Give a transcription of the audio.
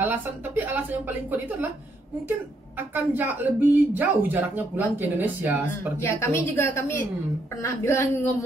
Tapi alasan yang paling kuat itu adalah mungkin akan lebih jauh jaraknya pulang ke Indonesia seperti itu. Kami pernah bilang.